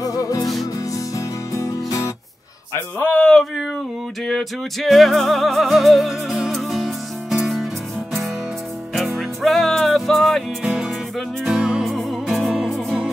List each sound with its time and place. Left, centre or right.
0.0 s music: left
2.7 s a sound: centre
4.3 s music: centre
8.9 s music: centre